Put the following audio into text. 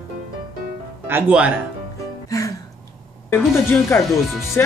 Agora. Pergunta de Ian Cardoso. Você